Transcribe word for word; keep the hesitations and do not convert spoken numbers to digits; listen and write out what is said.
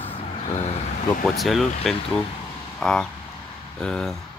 uh, clopoțelul pentru a uh,